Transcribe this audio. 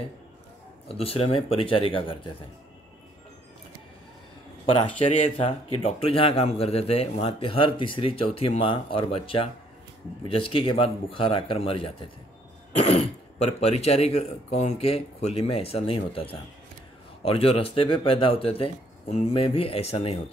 और दूसरे में परिचारिका करते थे। पर आश्चर्य ये था कि डॉक्टर जहाँ काम करते थे वहाँ हर तीसरी चौथी माँ और बच्चा जचकी के बाद बुखार आकर मर जाते थे। पर परिचारिकाओं के खोली में ऐसा नहीं होता था और जो रास्ते पे पैदा होते थे उनमें भी ऐसा नहीं होता।